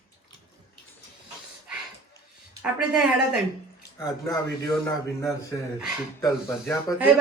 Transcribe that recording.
આપણે થાય 3:30. આજના વિડીયોના વિનર છે શીતલ પ્રજાપતિ.